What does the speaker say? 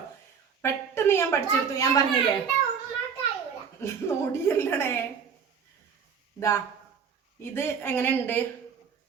പെട്ടെന്ന് ഞാൻ പഠിച്ചെടുത്തു. ഞാൻ പറഞ്ഞില്ലേ, നോടിയല്ലണേ. ഇതാ ഇത് എങ്ങനെയുണ്ട്?